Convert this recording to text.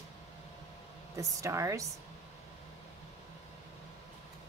The stars.